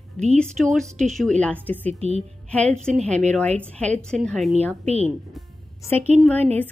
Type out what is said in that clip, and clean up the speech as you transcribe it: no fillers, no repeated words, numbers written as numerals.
Restores tissue elasticity, helps in hemorrhoids, helps in hernia pain. Second one is